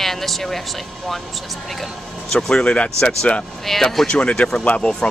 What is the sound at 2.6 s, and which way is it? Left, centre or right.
Speech, left.